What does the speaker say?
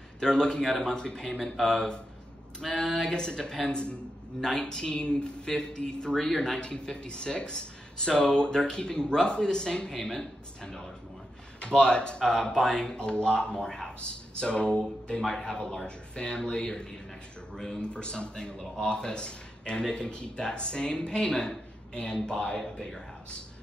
They're looking at a monthly payment of, I guess it depends, 1953 or 1956. So they're keeping roughly the same payment, it's $10 more, but buying a lot more house. So they might have a larger family or need an extra room for something, a little office, and they can keep that same payment and buy a bigger house.